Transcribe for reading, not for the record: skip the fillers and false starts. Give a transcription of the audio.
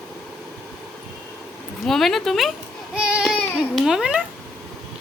ঘুমাবে না তুমি? তুমি ঘুমাবে না?